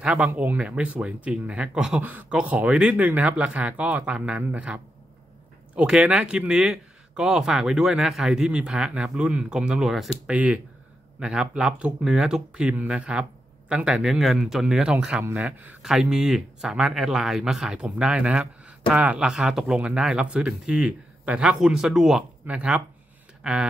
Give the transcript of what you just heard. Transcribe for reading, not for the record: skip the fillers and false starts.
ถ้าบางองค์เนี่ยไม่สวยจริงนะฮะ ก็ขอไว้นิดนึงนะครับ ราคาก็ตามนั้นนะครับ โอเคนะคลิปนี้ก็ฝากไว้ด้วยนะ ใครที่มีพระนะครับ รุ่นกรมตำรวจ10 ปี นะครับ รับทุกเนื้อทุกพิมพ์นะครับ ตั้งแต่เนื้อเงินจนเนื้อทองคำนะ ใครมีสามารถ add ไลน์มาขายผมได้นะครับ ถ้าราคาตกลงกันได้รับซื้อถึงที่ แต่ถ้าคุณสะดวกนะครับ